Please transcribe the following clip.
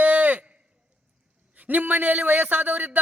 ನಿಮ್ಮ ಮನೆಯಲ್ಲಿ ವಯಸ್ಸಾದವರಿದ್ದ.